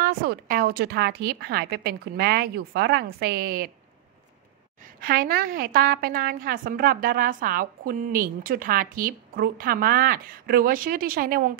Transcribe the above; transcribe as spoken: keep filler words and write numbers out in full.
ล่าสุดแอลจุฑาทิพย์หายไปเป็นคุณแม่อยู่ฝรั่งเศส หายหน้าหายตาไปนานค่ะสำหรับดาราสาวคุณหนิงจุฑาทิพย์ครุธามาศหรือว่าชื่อที่ใช้ในวง